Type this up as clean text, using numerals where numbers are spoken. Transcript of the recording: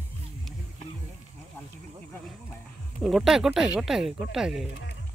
ᱜᱚᱴᱟ, ᱜᱚᱴᱟ, ᱜᱚᱴᱟ ᱜᱮ, ᱜᱚᱴᱟ ᱜᱮ᱾